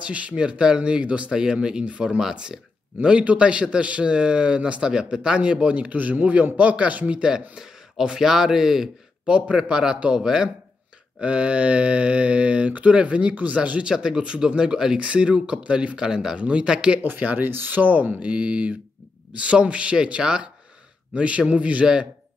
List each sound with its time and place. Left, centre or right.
0.0 s a man's voice: right
2.1 s speech: centre
3.0 s a man's voice: right
4.8 s a man's voice: centre
9.2 s a man's voice: right
11.1 s a man's voice: right
16.0 s speech: centre
16.3 s a man's voice: right
17.0 s speech: right
18.2 s a man's voice: right